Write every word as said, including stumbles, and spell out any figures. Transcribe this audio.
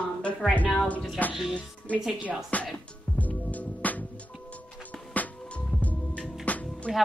Um, but for right now, we just got these. Let me take you outside. We have